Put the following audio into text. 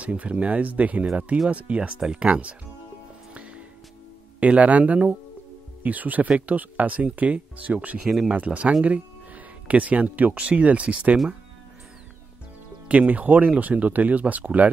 Enfermedades degenerativas y hasta el cáncer. El arándano y sus efectos hacen que se oxigene más la sangre, que se antioxide el sistema, que mejoren los endotelios vasculares.